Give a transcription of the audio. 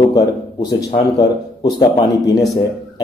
कर उसे छान कर उसका पानी पीने से।